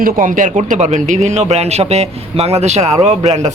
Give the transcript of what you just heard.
কিন্তু কম্পেয়ার করতে পারবেন বিভিন্ন ব্র্যান্ড শপে, বাংলাদেশের আরও ব্র্যান্ড আছে।